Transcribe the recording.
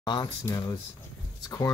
Monk's nose. It's corn.